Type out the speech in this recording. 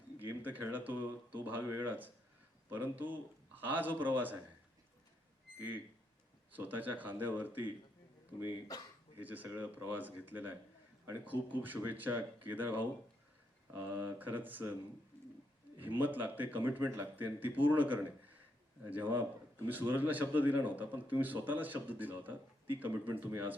Game तर खेळला तो तो भाग वेगळाच, परंतु हा जो प्रवास आहे की स्वतःच्या खांद्यावरती तुम्ही हे जे सगळं प्रवास घेतलेला आहे आणि खूप खूप शुभेच्छा केदार भाऊ. खरंच हिंमत लागते, कमिटमेंट लागते आणि ती पूर्ण करणे. जेव्हा तुम्ही सूरजला शब्द दिला नव्हता, पण तुम्ही स्वतःलाच शब्द दिला होता, ती कमिटमेंट तुम्ही आज.